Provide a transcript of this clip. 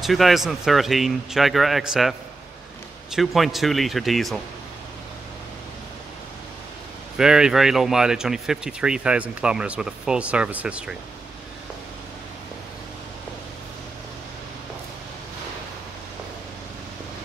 2013 Jaguar XF 2.2 litre diesel. Very, very low mileage, only 53,000 kilometers with a full service history.